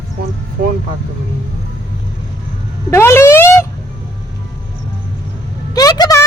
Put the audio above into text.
Phone பார்த்து. டோலி, கேக்குதா?